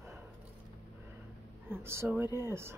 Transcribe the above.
And so it is.